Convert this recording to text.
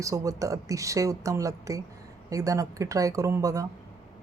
सोबत तर अतिशय उत्तम लागते. एकदा नक्की ट्राय करून बघा.